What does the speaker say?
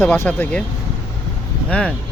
বাসা থেকে। হ্যাঁ।